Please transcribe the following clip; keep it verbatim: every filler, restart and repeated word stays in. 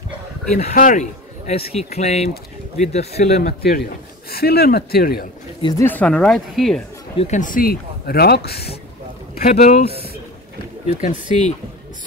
In hurry, as he claimed, with the filler material. Filler material is this one right here. You can see rocks, pebbles, you can see.